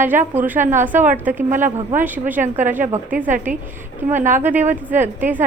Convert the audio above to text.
ज्या पुरुषांना असं वाटतं की मला भगवान शिवशंकराच्या भक्तीसाठी किंवा नागदेवतेसाठी.